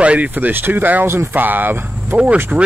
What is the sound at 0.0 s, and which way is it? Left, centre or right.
Speech, right.